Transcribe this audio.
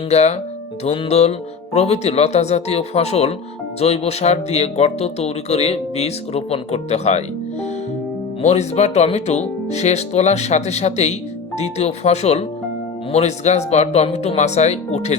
ধুন্দল প্রভৃতি লতা জাতীয় ফসল জৈব সার দিয়ে গর্ত তৈরি করে বীজ রোপণ করতে হয়। মরিচ বা টমেটো শেষ তোলার সাথে সাথেই দ্বিতীয় ফসল মরিচ গাছ বা টমেটো মাচায় উঠে।